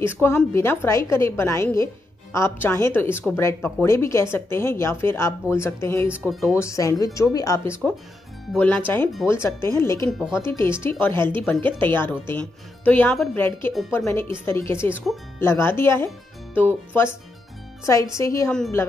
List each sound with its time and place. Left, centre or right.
0.0 s speech: centre
6.0 s speech: centre
6.4 s speech: centre
18.1 s speech: centre